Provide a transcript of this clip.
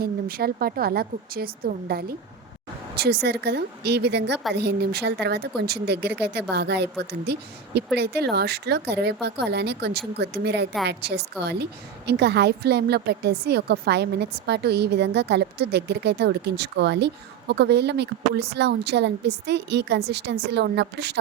నిమిషాల పాటు అలా కుక్ చేస్తూ ఉండాలి. చూసారు కదా, ఈ విధంగా 15 నిమిషాల తర్వాత కొంచెం దగ్గరకైతే బాగా అయిపోతుంది. ఇప్పుడైతే లాస్ట్లో కరివేపాకు అలానే కొంచెం కొత్తిమీర అయితే యాడ్ చేసుకోవాలి. ఇంకా హై ఫ్లేమ్లో పెట్టేసి ఒక 5 మినిట్స్ పాటు ఈ విధంగా కలుపుతూ దగ్గరకైతే ఉడికించుకోవాలి. ఒకవేళ మీకు పులుసులా ఉంచాలనిపిస్తే ఈ కన్సిస్టెన్సీలో ఉన్నప్పుడు స్టవ్